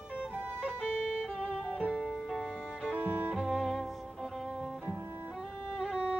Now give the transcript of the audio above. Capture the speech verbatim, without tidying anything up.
(no speech)